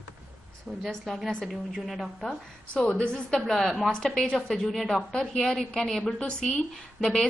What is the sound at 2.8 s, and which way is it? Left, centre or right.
Speech, left.